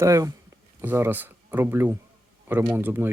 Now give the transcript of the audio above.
Вітаю! Зараз роблю ремонт зубної.